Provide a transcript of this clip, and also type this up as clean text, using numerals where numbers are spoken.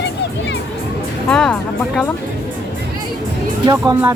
Ha, bakalım. Yok, onlar.